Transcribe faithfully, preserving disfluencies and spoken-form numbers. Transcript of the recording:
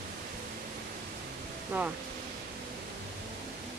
Ó.